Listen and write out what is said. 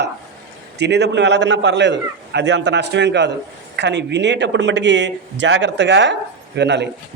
తినేటప్పుడు నువ్వు ఎలా తిన్నా పర్లేదు, అది అంత నష్టమేం కాదు. కానీ వినేటప్పుడు మటుకి జాగ్రత్తగా వినాలి.